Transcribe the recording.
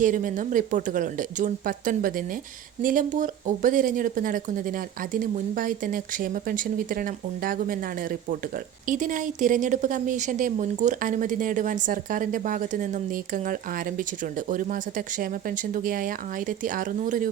ചേരുമെന്നും റിപ്പോർട്ടുകളുണ്ട്. ജൂൺ 19-ന് നിലമ്പൂർ ഉപതിരഞ്ഞെടുപ്പ് നടക്കുന്നതിനാൽ അതിന് മുൻപായി തന്നെ ക്ഷേമ പെൻഷൻ വിതരണം ഉണ്ടാകുമെന്നാണ് റിപ്പോർട്ടുകൾ. ഇതിനായി തിരഞ്ഞെടുപ്പ് കമ്മീഷന്റെ മുൻകൂർ അനുമതി നേടുവാൻ സർക്കാരിന്റെ ഭാഗത്തു നിന്നും നീക്കങ്ങൾ ആരംഭിച്ചിട്ടുണ്ട്. ഒരു മാസത്തെ ക്ഷേമ പെൻഷൻ തുകയായ 1600 രൂപ.